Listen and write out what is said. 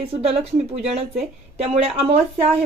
ते सुद्धा लक्ष्मीपूजनच आहे. त्यामुळे अमावस्या आहे.